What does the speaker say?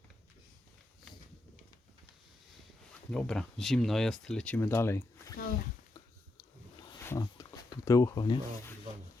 Dobra, zimno jest, lecimy dalej. Dobra. A, tu te ucho, nie? No, urwane.